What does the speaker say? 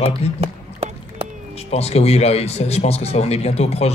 Rapide. Je pense que oui, là, je pense que ça, on est bientôt proche.